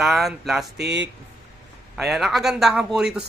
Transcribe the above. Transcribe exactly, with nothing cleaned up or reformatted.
Plastic. Ayan, ang kagandahan po rito.